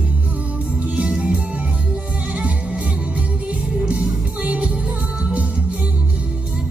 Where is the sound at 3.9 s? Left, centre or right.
Right.